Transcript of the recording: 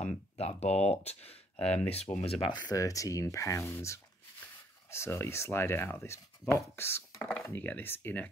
that I bought. This one was about £13. So you slide it out of this box and you get this inner